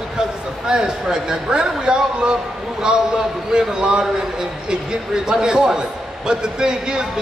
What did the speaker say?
Because it's a fast track. Now, granted, we would all love to win the lottery and get rich instantly. But the thing is,